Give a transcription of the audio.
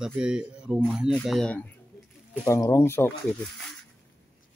Tapi rumahnya kayak tukang rongsok gitu.